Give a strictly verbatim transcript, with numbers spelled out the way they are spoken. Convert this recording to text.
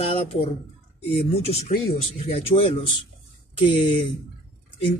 Por eh, muchos ríos y riachuelos que en,